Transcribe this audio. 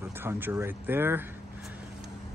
The Tundra right there.